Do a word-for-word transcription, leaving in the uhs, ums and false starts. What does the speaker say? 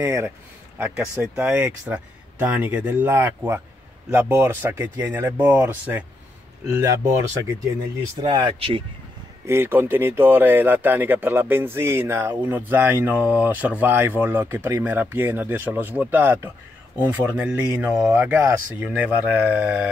Nere, a cassetta extra, taniche dell'acqua, la borsa che tiene le borse, la borsa che tiene gli stracci, il contenitore, la tanica per la benzina, uno zaino survival che prima era pieno, adesso l'ho svuotato, un fornellino a gas, you never.